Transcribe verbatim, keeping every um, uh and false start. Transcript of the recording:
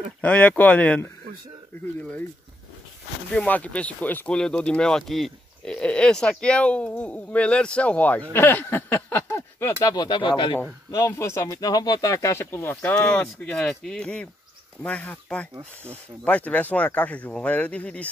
Vamos ir colhendo. Filmar aqui pra esse, esse colhedor de mel aqui. Esse aqui é o, o meleiro selvagem. Pronto, tá bom, tá bom, Carlinhos. Tá bom. Não vamos forçar muito, não. Vamos botar a caixa pro local, as colheres aqui. Que... Mas rapaz, rapaz, se tivesse uma caixa, Gilvão, eu dividir isso.